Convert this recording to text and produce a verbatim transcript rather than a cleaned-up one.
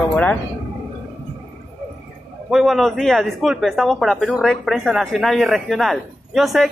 Muy buenos días, disculpe, estamos para Perú Rec, Prensa Nacional y Regional. Yo sé